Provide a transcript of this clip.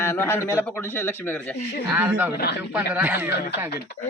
हानी मला पकडून लक्ष्मीनगरच्या. 8 10 15 सांगेल.